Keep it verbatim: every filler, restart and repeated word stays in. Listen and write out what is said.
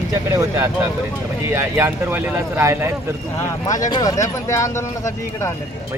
तुमच्याकडे होत्या आतापर्यंत, म्हणजे या, या आंतरवालीलाच राहायला आहेत तर तू हा, माझ्याकडे होत्या, पण त्या आंदोलनासाठी इकडे आल्या.